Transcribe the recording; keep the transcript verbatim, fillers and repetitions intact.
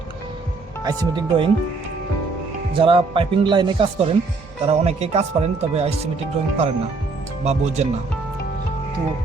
Isometric drawing যারা piping লাইনে কাজ করেন তারা অনেকে কাজ পারেন, তবে আইসোমেট্রিক ড্রয়িং পারেন না বা বোঝেন না। তো।